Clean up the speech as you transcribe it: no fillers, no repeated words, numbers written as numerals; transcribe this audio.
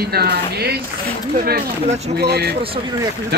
Na miejscu trzecim płynie.